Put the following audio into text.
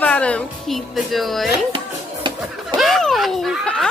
About him, Keith the Joy. Ooh.